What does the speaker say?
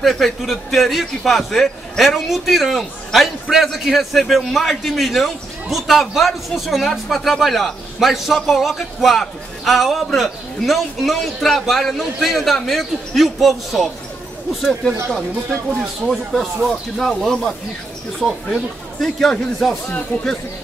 Prefeitura teria que fazer era um mutirão. A empresa que recebeu mais de 1 milhão, botar vários funcionários para trabalhar, mas só coloca 4. A obra não trabalha, não tem andamento e o povo sofre. Com certeza, Carlinhos, não tem condições, o pessoal aqui na lama, aqui sofrendo, tem que agilizar sim, porque